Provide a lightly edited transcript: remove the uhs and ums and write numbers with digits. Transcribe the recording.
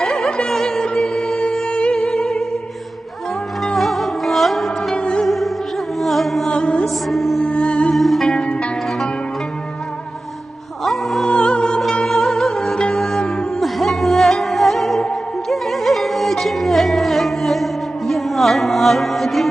Ebedi hatırası. Ağlarım her gece.